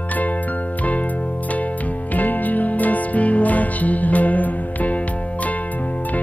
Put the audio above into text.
Angel must be watching her.